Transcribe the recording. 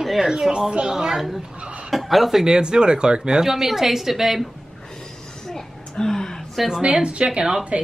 There, it's all gone. I don't think Nan's doing it, Clark, man. Do you want me to taste it, babe? Since Nan's chicken, I'll taste.